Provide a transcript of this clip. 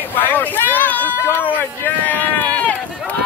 Oh, it's going, yeah!